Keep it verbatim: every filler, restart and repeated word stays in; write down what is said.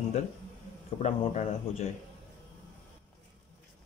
अंदर कपड़ा मोटा ना हो जाए।